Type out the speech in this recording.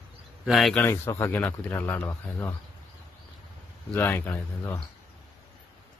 જાય કણે ચોખા ઘીના કૂતરા લાડવા ખાય. જો જાય કણે જો.